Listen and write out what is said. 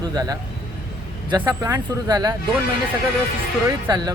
झाला. जसा प्लांट सुरू झाला, 2 महिने सगळं व्यवस्थित सुरळीत चाललं.